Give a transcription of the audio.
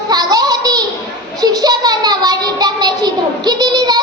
Sago होती. शिक्षकांना वाडीत टाकण्याची धमकी दिली.